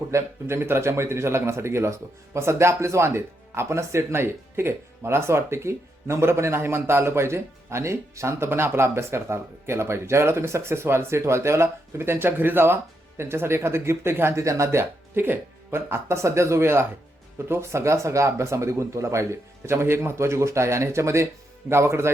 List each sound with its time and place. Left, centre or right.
0.1 s speech: right